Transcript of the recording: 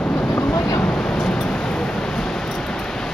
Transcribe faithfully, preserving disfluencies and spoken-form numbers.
うまいやん。